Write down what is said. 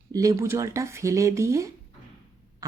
লেবু জলটা ফেলে দিয়ে।